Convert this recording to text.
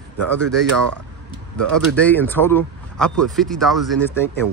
The other day, y'all, the other day in total, I put $50 in this thing and